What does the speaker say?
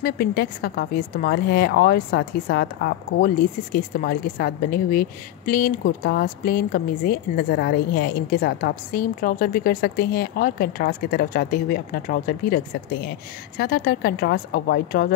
इसमें पिंटेक्स का काफ़ी इस्तेमाल है और साथ ही साथ आपको लेसिस के इस्तेमाल के साथ बने हुए प्लेन कुर्तास, प्लेन कमीज़ें नज़र आ रही हैं। इनके साथ आप सेम ट्राउज़र भी कर सकते हैं और कंट्रास्ट की तरफ जाते हुए अपना ट्राउज़र भी रख सकते हैं। ज़्यादातर कंट्रास्ट और वाइट ट्राउज़र।